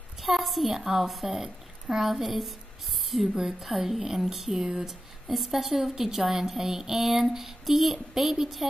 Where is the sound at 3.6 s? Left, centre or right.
Centre.